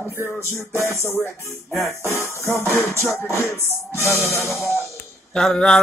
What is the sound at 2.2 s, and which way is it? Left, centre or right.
Music, right.